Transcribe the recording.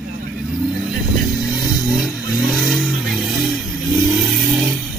(no speech)